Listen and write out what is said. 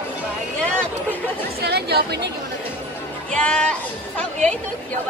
Banyak. Terus kalian jawabinnya gimana tuh? Ya itu jawaban.